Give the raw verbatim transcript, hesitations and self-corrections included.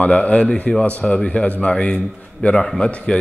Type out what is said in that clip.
Ala alihi va ashabihi ajma'in bi rahmatika.